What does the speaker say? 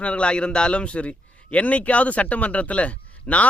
இருந்தாலும் சரி, என்னைக்காவது சட்டமன்றத்தில்